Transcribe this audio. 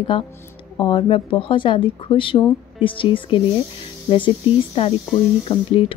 और मैं बहुत ज़्यादा खुश हूँ इस चीज़ के लिए। वैसे 30 तारीख को ही कंप्लीट।